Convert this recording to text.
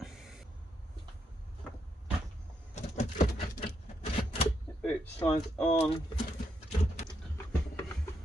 The boot slides on.